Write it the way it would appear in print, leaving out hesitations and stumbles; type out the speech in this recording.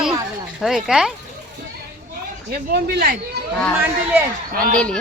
होय काय? हे बोंबील आहेत, मांदेली आहेत. मांदेली.